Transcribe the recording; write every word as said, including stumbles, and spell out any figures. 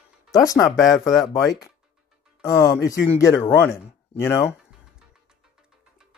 That's not bad for that bike, um, if you can get it running, you know.